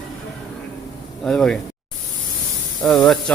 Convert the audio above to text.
Hadi bakayım. Evet.